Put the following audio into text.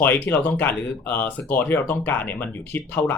point ที่เราต้องการหรือสกอร์ที่เราต้องการเนี่ยมันอยู่ที่เท่าไหร่